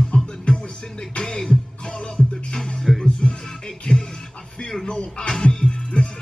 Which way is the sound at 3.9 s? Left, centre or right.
Left.